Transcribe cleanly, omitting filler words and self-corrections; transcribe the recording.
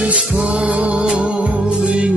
Is calling.